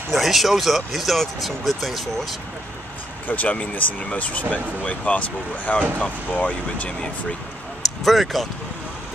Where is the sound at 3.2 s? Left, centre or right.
Left.